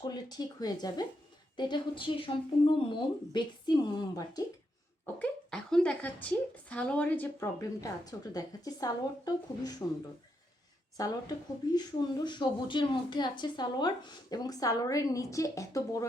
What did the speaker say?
করলে ঠিক হয়ে যাবে। তো এটা হচ্ছে সম্পূর্ণ মোম, বেক্সি মোম বাটিক। ওকে, এখন দেখাচ্ছি সালোয়ারের যে প্রবলেমটা আছে ওটা দেখাচ্ছি। সালোয়ারটাও খুবই সুন্দর, সালোয়ারটা খুবই সুন্দর, সবুজের মধ্যে আছে সালোয়ার, এবং সালোয়ারের নিচে এত বড়।